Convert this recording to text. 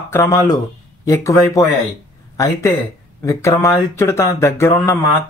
అక్రమాలు ఎక్కువైపోయాయి. అయితే విక్రమాదిత్యుడు తన దగ్గరున్న.